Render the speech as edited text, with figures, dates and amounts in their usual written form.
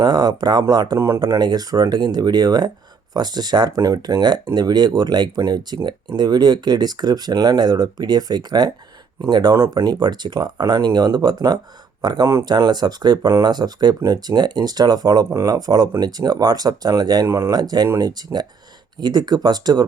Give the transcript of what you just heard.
Problem attend பண்ணுறேன்னு நினைக்கிற ஸ்டூடெண்ட்டுக்கு இந்த வீடியோவை ஃபஸ்ட்டு ஷேர் பண்ணி விட்டுருங்க. இந்த வீடியோக்கு ஒரு லைக் பண்ணி வச்சுங்க. இந்த வீடியோக்கு டிஸ்கிரிப்ஷனில் நான் இதோட பிடிஎஃப் வைக்கிறேன், நீங்கள் டவுன்லோட் பண்ணி படிச்சுக்கலாம். ஆனால் நீங்கள் வந்து பார்த்தோன்னா மறக்காமல் சேனலை சப்ஸ்கிரைப் பண்ணலாம், சப்ஸ்கிரைப் பண்ணி வச்சுங்க. இன்ஸ்டாவில் ஃபாலோ பண்ணலாம், ஃபாலோ பண்ணி வச்சுங்க. வாட்ஸ்அப் சேனலை ஜாயின் பண்ணலாம், ஜாயின் பண்ணி வச்சுங்க. இதுக்கு ஃபஸ்ட்டு.